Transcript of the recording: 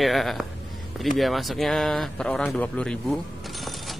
Ya, jadi biaya masuknya per orang 20.000.